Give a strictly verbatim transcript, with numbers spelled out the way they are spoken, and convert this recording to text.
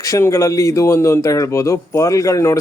ಗಳಲ್ಲಿ ಇದು ಒಂದು ಅಂತ ಹೇಳ್ಬೋದು. ಪರ್ಲ್ಗಳು ನೋಡಿ.